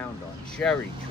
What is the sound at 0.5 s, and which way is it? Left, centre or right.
Speech, centre.